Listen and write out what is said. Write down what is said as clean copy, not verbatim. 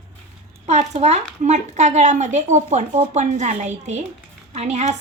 पाचवा मटका गळामध्ये ओपन झाला इथे आणि हा.